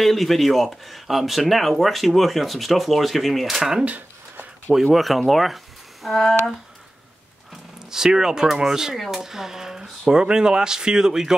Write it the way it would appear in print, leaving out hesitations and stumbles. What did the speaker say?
Daily video up. So now we're actually working on some stuff. Laura's giving me a hand. What are you working on, Laura? Cereal promos. Cereal promos. We're opening the last few that we got.